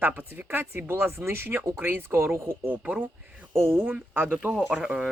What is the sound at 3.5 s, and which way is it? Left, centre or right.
Speech, right.